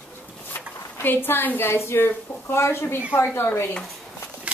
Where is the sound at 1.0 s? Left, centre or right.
Left.